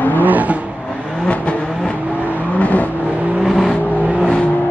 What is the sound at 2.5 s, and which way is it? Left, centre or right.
Vehicle, left.